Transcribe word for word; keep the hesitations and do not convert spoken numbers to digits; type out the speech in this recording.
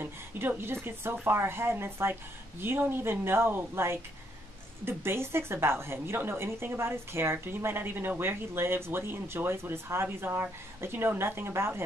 You don't, you just get so far ahead, and it's like you don't even know like the basics about him. You don't know anything about his character. You might not even know where he lives, what he enjoys, what his hobbies are. Like, you know nothing about him.